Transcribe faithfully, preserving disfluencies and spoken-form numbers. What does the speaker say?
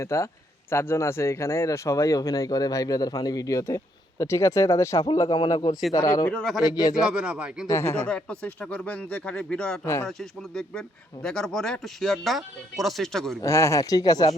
নেতা চারজন আছে এখানে, এরা সবাই অভিনয় করে ভাই ব্রাদার ফানি ভিডিওতে। তো ঠিক আছে, তাদের সাফল্য কামনা করছি, তারা আরো ভিডিওটা খালি দেখলে এগিয়ে যাক। হবে না ভাই, কিন্তু ভিডিওটা একটু চেষ্টা করবেন যে খালি ভিডিওটা আপনারা শেষ পর্যন্ত দেখবেন, দেখার পরে একটু শেয়ারটা করার চেষ্টা করবেন। হ্যাঁ হ্যাঁ ঠিক আছে।